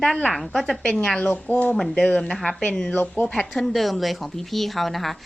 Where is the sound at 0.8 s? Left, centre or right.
Left.